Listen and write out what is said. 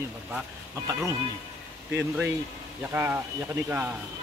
Ba ngam pat rung hangne. Te hynrei ïa kane ka.